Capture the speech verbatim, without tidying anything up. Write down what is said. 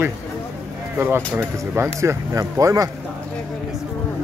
Verovatno neka zebancija, nemam pojma.